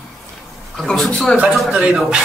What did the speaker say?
가끔 숙소에 가족들이도.